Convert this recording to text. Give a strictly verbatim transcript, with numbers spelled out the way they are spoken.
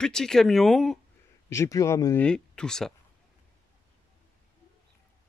petit camion, j'ai pu ramener tout ça.